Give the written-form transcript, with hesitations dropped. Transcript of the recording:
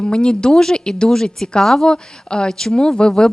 Мені дуже і дуже цікаво, чому ви вибрали.